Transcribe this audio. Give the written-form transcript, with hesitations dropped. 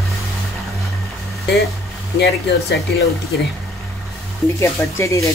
இறக்கி ஒரு சட்டியில் ஊற்றிக்கிறேன். நெல்லிக்காய் பச்சடி.